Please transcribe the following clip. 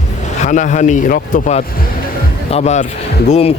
হানাহানি, রক্তপাত, আবার গুম।